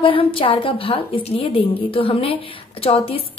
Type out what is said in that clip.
पर हम 4 का भाग इसलिए देंगे। तो हमने 34